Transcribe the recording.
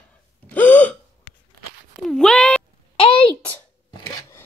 Wait! 8!